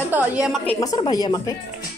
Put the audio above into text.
Ito, yema cake. Masarap ba yema cake?